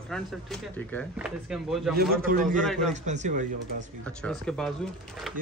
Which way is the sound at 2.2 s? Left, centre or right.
Right.